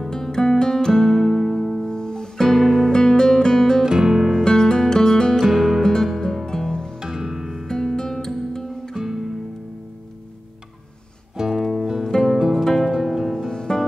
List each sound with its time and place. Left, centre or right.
0.1 s guitar: centre
1.0 s music: centre
1.9 s music: centre
2.4 s music: centre
2.9 s guitar: centre
3.8 s music: centre
4.5 s music: centre
5.4 s music: centre
5.8 s music: centre
7.0 s music: centre
7.6 s music: centre
8.9 s music: centre
11.3 s music: centre
13.5 s music: centre